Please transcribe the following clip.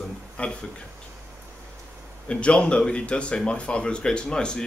an advocate. In John, though, he does say, my Father is greater than I. So